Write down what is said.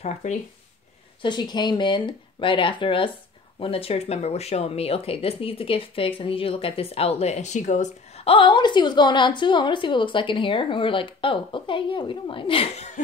property. So she came in right after us when the church member was showing me, okay, this needs to get fixed. I need you to look at this outlet. And she goes, oh, I want to see what's going on too. I want to see what it looks like in here. And we're like, oh, okay, yeah, we don't mind.